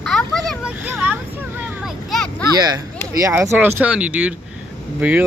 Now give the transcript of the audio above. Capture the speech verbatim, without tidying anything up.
I wasn't right there. I was here with my dad, not Yeah, yeah, that's what I was telling you, dude. But you're